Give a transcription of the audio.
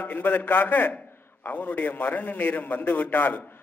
என்பதற்காக அவனுடைய மரண நேரம் வந்துவிட்டால்.